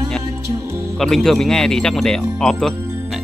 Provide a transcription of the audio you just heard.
nhé. Còn bình thường mình nghe thì chắc là để off thôi. Đấy.